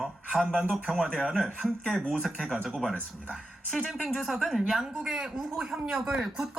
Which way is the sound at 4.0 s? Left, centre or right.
Centre.